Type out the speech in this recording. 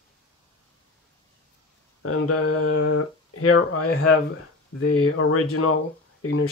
And here I have the original